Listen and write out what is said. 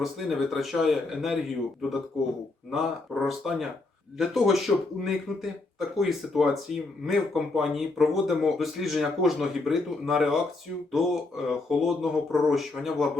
Рослини витрачає енергію додаткову на проростання. Для того, щоб уникнути такої ситуації, ми в компанії проводимо дослідження кожного гібриду на реакцію до холодного пророщування в лабораторії.